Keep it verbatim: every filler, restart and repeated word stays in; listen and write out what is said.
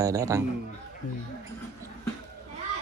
Đó tăng. Ừ.